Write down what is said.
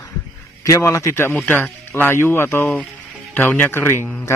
Dia malah tidak mudah layu atau daunnya kering.